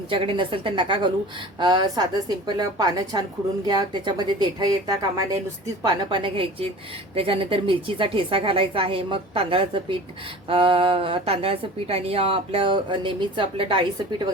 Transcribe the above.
तुमच्याकडे नसेल तर नका घालू. साधं सिंपल पानं छान खुडून घ्या, त्याच्यामध्ये देठं येता कामा नये, नुसतीच पानं पानं घ्यायची. त्याच्यानंतर मिरचीचा ठेचा घालायचा आहे. मग तांदळाचं पीठ आणि आपलं नेहमीचं आपलं डाळीचं पीठ.